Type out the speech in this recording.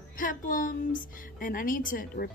Peplums, and I need to